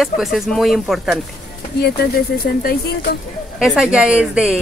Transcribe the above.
Pues es muy importante. Y esta es de 65. Esa ya es de